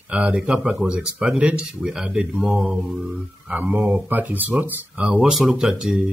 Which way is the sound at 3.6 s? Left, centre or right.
Centre.